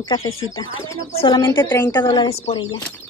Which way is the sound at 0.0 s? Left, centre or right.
Centre.